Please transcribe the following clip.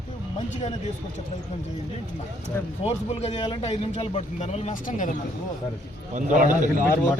మంచిగానే తీసుకొచ్చే ప్రయత్నం చేయండి అంటున్నా. ఫోర్స్ఫుల్గా చేయాలంటే 5 నిమిషాలు పడుతుంది, దానివల్ల నష్టం కదా మనకు.